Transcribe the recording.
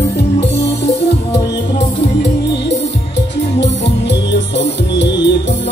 ទាំងមកទាំងក្រោយព្រមគ្នាជាមួយពុំងារសំគ្នា។